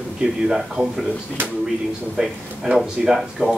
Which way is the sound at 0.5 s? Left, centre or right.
Centre.